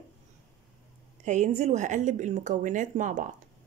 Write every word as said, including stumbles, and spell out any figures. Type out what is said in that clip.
هينزل وهقلب المكونات مع بعض.